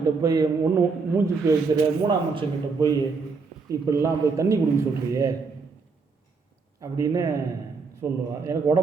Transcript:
போய் ஒன்றும் மூஞ்சி தெரியாது, மூணாம் மனுஷங்கிட்ட போய் இப்படிலாம் போய் தண்ணி குடிக்க சொல்கிறியே அப்படின்னு சொல்லுவாள். எனக்கு உடம்பு.